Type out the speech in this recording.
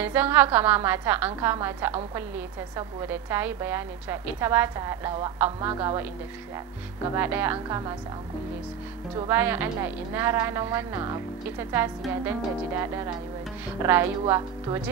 Yanzu haka ma matan an kama ta an kulle ta saboda ta yi bayanin cewa ita ba ta haɗawa, amma ga waɗanda suke gaba ɗaya an kama su an kulle su. To bayan Allah, ina ranar wannan abu? Ita ta siya don ta ji daɗin rayuwa. To.